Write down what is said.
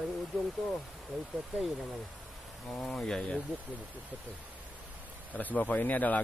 Paling ujung tuh Leuwi Peuteuy namanya. Oh iya iya. Lubuk Peuteuy. Kata si bapak ini ada.